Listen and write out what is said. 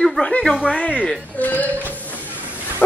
You're running away!